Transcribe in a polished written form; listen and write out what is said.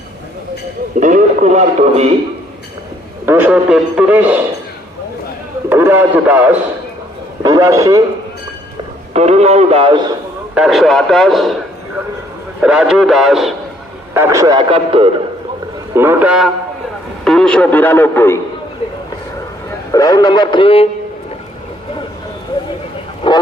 Dilip Kumar Dubi 233, Dhiraj Das 82, Parimal Das 128, Raju Das 171, NOTA 392। Round number 3।